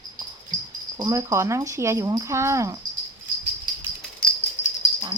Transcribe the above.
ผมเลยขอนั่งเชียร์อยู่ข้างๆ ตาม